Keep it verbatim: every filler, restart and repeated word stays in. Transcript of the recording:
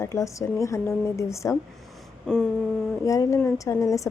Fat loss journey ಹನ್ನೊಂದನೇ ದಿವಸ. ಯಾರೆಲ್ಲ ನನ್ನ ಚಾನಲ್ನ.